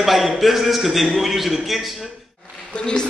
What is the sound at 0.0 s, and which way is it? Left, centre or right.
A man's voice, centre.